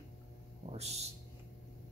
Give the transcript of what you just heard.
Or